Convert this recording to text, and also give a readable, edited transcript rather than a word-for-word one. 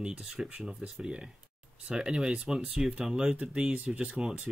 the description of this video. So anyways, once you've downloaded these, you're just going to want to